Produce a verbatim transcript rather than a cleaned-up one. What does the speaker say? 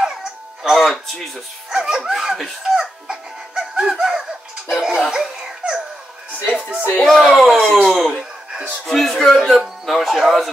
Oh, Jesus fucking Christ. Safe to say. Whoa! She's got the... No, she hasn't.